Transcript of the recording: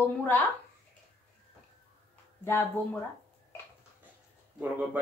Muraa, daabboo muraa.